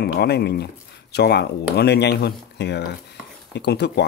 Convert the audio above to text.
Của nó này mình cho vào ủ nó lên nhanh hơn. Thì cái công thức của.